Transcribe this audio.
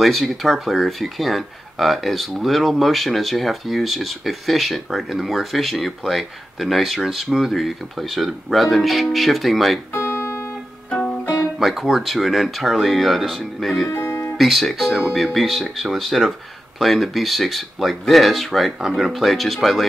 Lazy guitar player, if you can, as little motion as you have to use is efficient, right? And the more efficient you play, the nicer and smoother you can play. So rather than shifting my chord to an entirely, this maybe B6, that would be a B6. So instead of playing the B6 like this, right, I'm going to play it just by laying